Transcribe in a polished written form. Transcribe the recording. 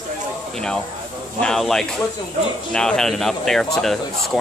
You know, now heading up there to the score.